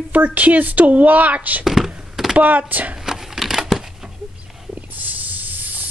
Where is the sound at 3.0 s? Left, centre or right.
Centre.